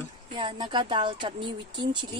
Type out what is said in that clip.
Yeah, Naga dal chutney with king chili.